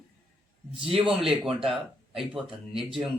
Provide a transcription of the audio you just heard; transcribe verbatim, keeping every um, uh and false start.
జీవం లేకుండా అయిపోతుంది, నిర్జీవం.